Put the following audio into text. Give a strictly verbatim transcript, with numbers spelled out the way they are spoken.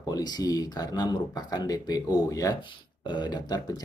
Polisi karena merupakan D P O ya, eh, daftar pencarian.